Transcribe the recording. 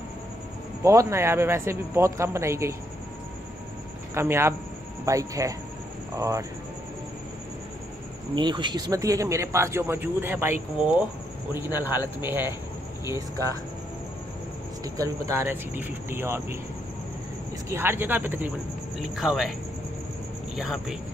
बहुत नायाब है, वैसे भी बहुत कम बनाई गई, कामयाब बाइक है। और मेरी खुशकिस्मती है कि मेरे पास जो मौजूद है बाइक वो ओरिजिनल हालत में है। ये इसका स्टिकर भी बता रहा है CD50, और भी इसकी हर जगह पे तकरीबन लिखा हुआ है यहाँ पे।